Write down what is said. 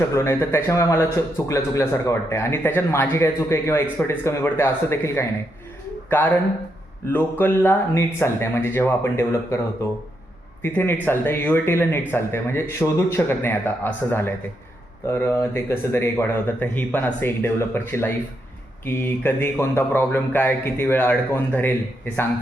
शकलो नाही, तर त्याच्यामुळे मला चुकल्या चुकल्यासारखं वाटतंय. आणि त्याच्यात माझी काय चूक आहे किंवा एक्सपर्टीज कमी पडते असं देखील काही नाही, कारण लोकलला नीट चालतंय. म्हणजे जेव्हा आपण डेव्हलप करत होतो तिथे नीट चालतंय, UATला नीट चालतंय, म्हणजे शोधूच शकत नाही आता असं झालं आहे ते. तर ते कसं तरी एक वाटत होतं. तर ही पण असे एक डेव्हलपरची लाईफ की कधी कोणता प्रॉब्लेम काय किती वेळ अडकवून धरेल हे सांगता.